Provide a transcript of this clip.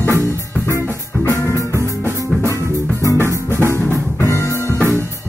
(no speech)